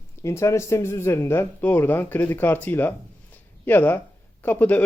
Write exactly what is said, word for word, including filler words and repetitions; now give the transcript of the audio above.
İnternet sitemiz üzerinden doğrudan kredi kartıyla ya da kapıda.